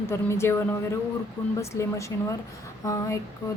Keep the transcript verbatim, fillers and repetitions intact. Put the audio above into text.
तर मी जेवण वगैरे उरकून बसले मशीनवर. एक.